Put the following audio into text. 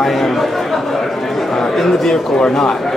I am in the vehicle or not.